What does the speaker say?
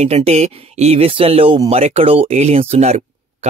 ఏంటంటే ఈ విశ్వంలో మరెక్కడో ఏలియన్స్ ఉన్నారు.